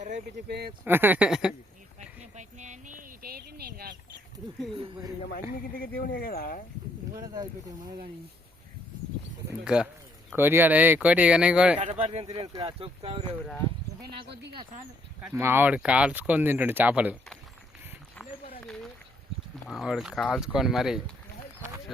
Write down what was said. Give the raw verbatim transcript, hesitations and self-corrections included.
పట్టిన పట్టిన అని ఇటైతే నేను కాదు. అన్ని కిందకి దేవునే కదా. ఇంకా కోటి గారు, ఏ కోటి కానీ. మావాడు కాల్చుకొని తింటుండు చేపలు. మావాడు కాల్చుకొని మరి.